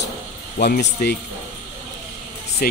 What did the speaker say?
One mistake, say.